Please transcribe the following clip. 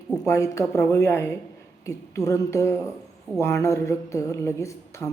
उपाय इतका प्रभावी आहे की तुरंत वाहणारं रक्त लगेच थांब.